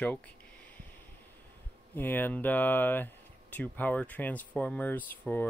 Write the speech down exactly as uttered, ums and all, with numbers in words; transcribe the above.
Choke, and uh, two power transformers for.